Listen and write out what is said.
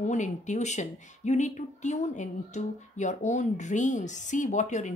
Own intuition. You need to tune into your own dreams, see what your